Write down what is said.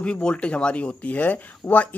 भी वोल्टेज हमारी होती है वह।